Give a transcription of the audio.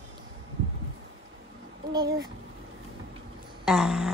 Ah.